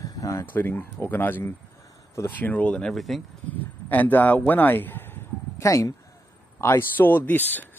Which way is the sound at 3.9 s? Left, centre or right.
Left.